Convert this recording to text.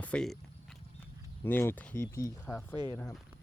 เฟ่ New TP Cafe นะครับ